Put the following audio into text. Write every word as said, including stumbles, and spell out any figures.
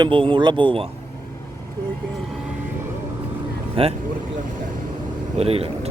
പോകും, ഉള്ള പോകുമാ? ഏ, ഒരു കിലോമീറ്റർ.